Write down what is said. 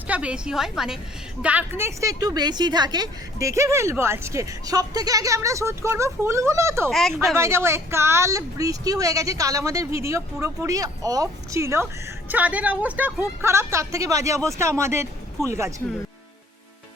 বেশি হয়, মানে ডার্কনেসটা একটু বেশি থাকে। দেখে ফেলবো আজকে। সব থেকে আগে আমরা শুট করবো ফুলগুলো তো। আর by the way, কাল বৃষ্টি হয়ে গেছে, কাল আমাদের ভিডিও পুরোপুরি অফ ছিল। ছাদের অবস্থা খুব খারাপ, তার থেকে বাজে অবস্থা আমাদের ফুল গাছগুলো।